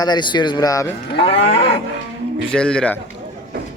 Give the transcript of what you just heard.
Kadar istiyoruz bunu abi? 150 lira.